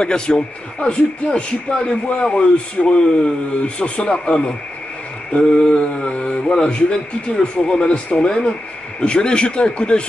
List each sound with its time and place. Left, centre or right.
0.0 s speech: centre
1.9 s speech: left
2.2 s speech: centre